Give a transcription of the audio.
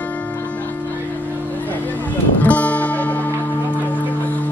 (no speech)